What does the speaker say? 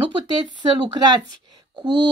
Nu puteți să lucrați cu